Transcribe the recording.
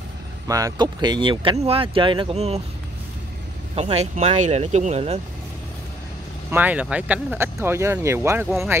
Mà cúc thì nhiều cánh quá chơi nó cũng không hay. Mai là nói chung là nó mai là phải cánh ít thôi chứ nhiều quá nó cũng không hay.